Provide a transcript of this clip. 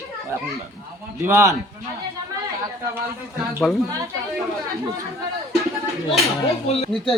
এখন বিমান। বলেন। নিতে।